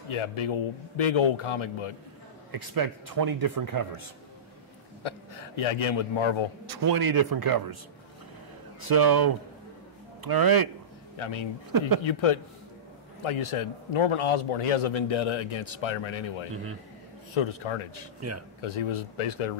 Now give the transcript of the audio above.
Yeah, big old comic book. Expect 20 different covers. Yeah, again with Marvel. 20 different covers. So, all right. I mean, you put, like you said, Norman Osborn, he has a vendetta against Spider-Man anyway. Mm-hmm. So does Carnage. Yeah. Because he was basically a